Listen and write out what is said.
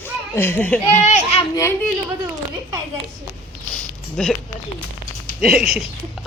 એ આ મહેંદીનું બધું વિખાઈ જાય છે.